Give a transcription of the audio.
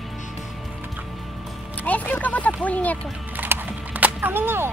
А если у кого-то пуль нету? А у меня.